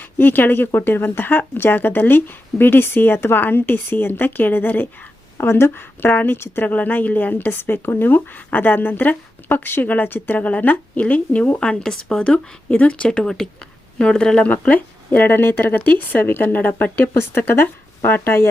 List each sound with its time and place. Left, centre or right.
0.0 s a woman's voice: left